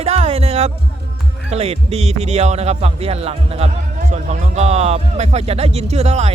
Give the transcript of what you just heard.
ได้นะครับ เกรดดีทีเดียวนะครับ ฝั่งที่หันหลังนะครับ ส่วนฝั่งนู้นก็ไม่ค่อยจะได้ยินชื่อเท่าไหร่